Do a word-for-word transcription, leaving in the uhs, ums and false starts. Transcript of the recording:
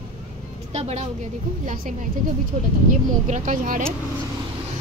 कितना बड़ा हो गया देखो, लास्ट टाइम आए थे तो अभी छोटा था। ये मोगरा का झाड़ है।